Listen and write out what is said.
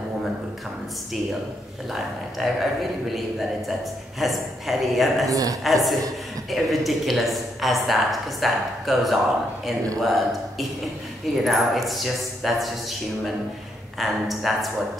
Woman would come and steal the limelight. I really believe that it's as petty and as ridiculous as that, because that goes on in the world. You know, that's just human, and that's what